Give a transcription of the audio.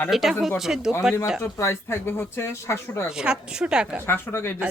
এটা হচ্ছে দোপাট্টা। মাত্র প্রাইস থাকবে হচ্ছে 700 টাকা করে। 700 টাকা। 700 টাকা। এই।